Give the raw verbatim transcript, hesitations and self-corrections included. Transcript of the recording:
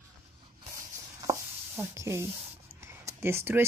Ok. Destrua.